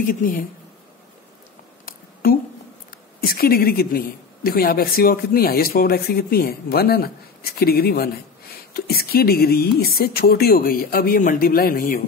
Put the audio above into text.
कितनी है? 2। इसकी डिग्री कितनी है? देखो यहाँ पे एक्स की पावर कितनी है, highest power x की कितनी है? 1 है ना, इसकी डिग्री 1 है, तो इसकी डिग्री इससे छोटी हो गई है, अब ये मल्टीप्लाई नहीं होगा।